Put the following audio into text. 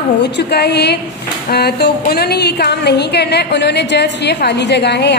हो चुका है, तो उन्होंने ये काम नहीं करना है, उन्होंने जस्ट ये खाली जगह है।